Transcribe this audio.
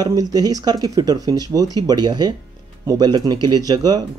मिलते हैं। इस कार की फिट और फिनिश बहुत ही बढ़िया है। मोबाइल रखने के लिए जगह,